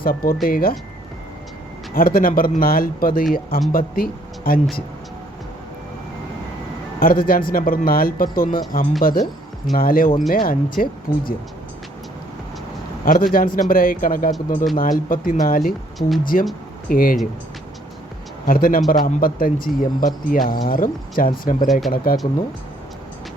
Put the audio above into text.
Support ചെയ്യുക. അടുത്ത number 4055. അടുത്ത ചാൻസ് നമ്പർ 4150, 4150. അടുത്ത ചാൻസ് നമ്പറായി കണക്കാക്കുന്നത് 4407. അടുത്ത നമ്പർ 5586-ഉം ചാൻസ് നമ്പറായി കണക്കാക്കുന്നു.